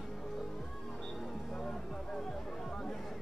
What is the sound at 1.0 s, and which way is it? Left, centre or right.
Music, centre.